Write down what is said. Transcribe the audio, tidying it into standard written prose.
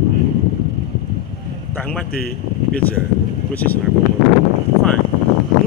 Ta ŋmate míedze police station gɔme. Fine.